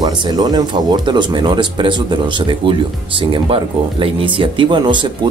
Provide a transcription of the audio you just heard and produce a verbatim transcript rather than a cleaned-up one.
Barcelona en favor de los menores presos del once de julio. Sin embargo, la iniciativa no se pudo